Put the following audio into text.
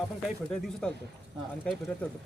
आपण काही फिल्टर दिवस चालतो आणि काही फिल्टर चालतो.